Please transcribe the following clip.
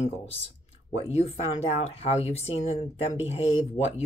What you found out, how you've seen them behave, what you